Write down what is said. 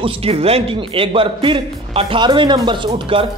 उसकी रैंकिंग एक बार फिर 18वें नंबर से उठकर